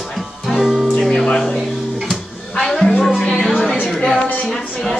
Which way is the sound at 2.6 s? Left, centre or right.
Centre.